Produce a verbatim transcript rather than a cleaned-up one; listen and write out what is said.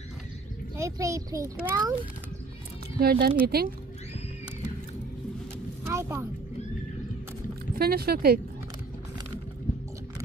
I play playground. You're done eating? I done. Finish your cake.